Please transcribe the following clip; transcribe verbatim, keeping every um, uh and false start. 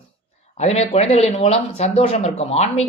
அதேமாதிரி குழந்தைகளின் மூலம் சந்தோஷம் இருக்கும். ஆன்மீக.